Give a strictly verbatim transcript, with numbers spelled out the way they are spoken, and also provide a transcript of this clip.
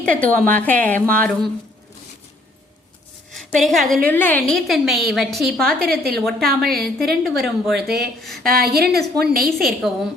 தத்துவமாக மாறும். பிறகு அதிலுள்ள நீர்த்தன்மையை வற்றி பாத்திரத்தில் ஒட்டாமல் திரண்டு வரும் பொழுது இரண்டு ஸ்பூன் நெய் சேர்க்கவும்.